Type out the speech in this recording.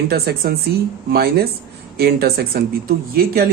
Intersection C minus A intersection B. तो ये क्या